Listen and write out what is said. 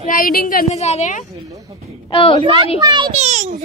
Riding करने जा रहे हैं। Oh sorry.